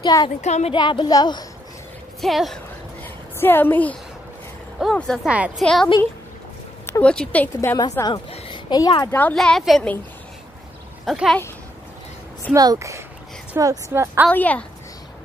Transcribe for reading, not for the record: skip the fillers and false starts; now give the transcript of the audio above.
Subscribe and comment down below. Tell me. Oh, I'm so tired. Tell me what you think about my song. And y'all don't laugh at me. Okay? Smoke. Smoke, smoke. Oh, yeah.